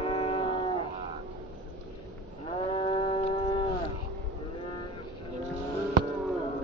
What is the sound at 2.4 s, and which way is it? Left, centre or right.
Livestock, left.